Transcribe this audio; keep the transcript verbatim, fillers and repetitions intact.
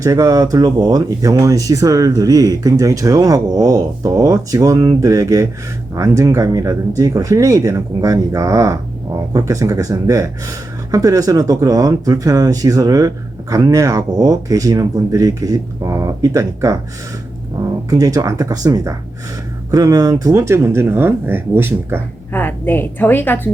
제가 둘러본 이 병원 시설들이 굉장히 조용하고 또 직원들에게 안정감이라든지 그런 힐링이 되는 공간이다, 어, 그렇게 생각했었는데, 한편에서는 또 그런 불편한 시설을 감내하고 계시는 분들이 계시, 어, 있다니까 어, 굉장히 좀 안타깝습니다. 그러면 두 번째 문제는 네, 무엇입니까? 아, 네. 저희가